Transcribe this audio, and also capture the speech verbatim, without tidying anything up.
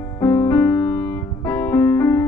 (no speech)